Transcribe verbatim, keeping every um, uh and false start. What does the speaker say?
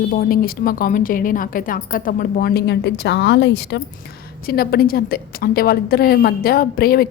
Bonding ఇష్టమా comment చేయండి. నాకైతే అక్క తమ్ముడు బాండింగ్ అంటే చాలా ఇష్టం. చిన్నప్పటి నుంచి అంతే, అంటే వాళ్ళిద్దరి మధ్య ప్రేమ.